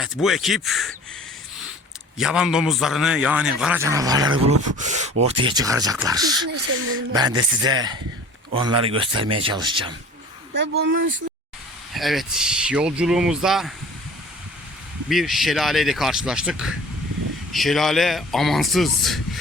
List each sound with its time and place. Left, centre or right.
0.0 s a man's voice: centre
2.1 s a man's voice: centre
10.5 s speech: right
11.9 s a man's voice: centre
15.1 s a man's voice: centre